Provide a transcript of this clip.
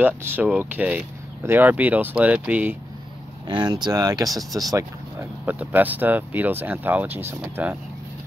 Not so okay. But they are Beatles, Let It Be. And I guess it's just like, but the best of Beatles anthology, something like that.